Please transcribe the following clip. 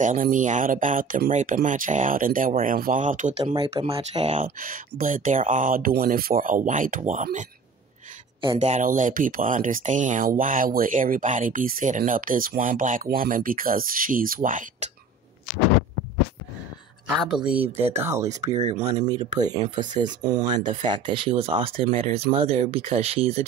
Selling me out about them raping my child and that were involved with them raping my child, but they're all doing it for a white woman. And that'll let people understand why would everybody be setting up this one black woman because she's white. I believe that the Holy Spirit wanted me to put emphasis on the fact that she was Austin Metters' mother because she's a